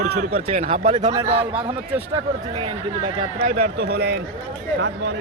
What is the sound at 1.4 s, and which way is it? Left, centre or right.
Speech, centre.